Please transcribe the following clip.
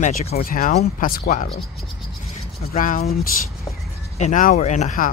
Magical town, Patzcuaro. Around an hour and a half